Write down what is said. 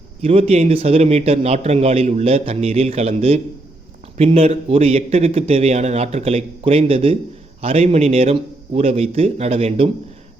25 சதுர மீட்டர் நாற்றங்காலில் உள்ள தண்ணீரில் கலந்து பின்னர் ஒரு ஹெக்டருக்கு தேவையான நாற்றுக்களை குறைந்தது அரை மணி நேரம் ஊற வைத்து நட வேண்டும்.